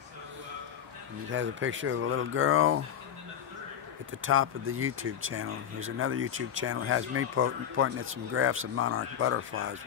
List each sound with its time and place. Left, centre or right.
1.3 s speech: centre
4.2 s speech: right